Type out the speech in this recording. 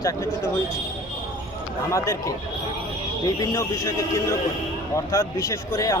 চাকরিচ্যুত হয়েছি, আমাদেরকে বিভিন্ন বিষয়কে কেন্দ্র করে, অর্থাৎ বিশেষ করে।